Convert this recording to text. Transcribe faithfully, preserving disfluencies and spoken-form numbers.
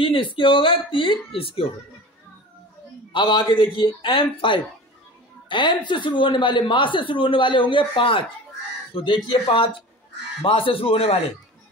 तीन इसके हो गए, तीन इसके हो गए। अब आगे देखिए M five, M से शुरू होने वाले, माँ से शुरू होने वाले होंगे पांच। तो देखिए पांच माँ से शुरू होने वाले।